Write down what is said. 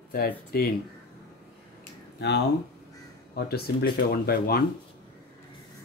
13. Now how to simplify one by one.